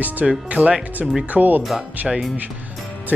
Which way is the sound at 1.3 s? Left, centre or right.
Right.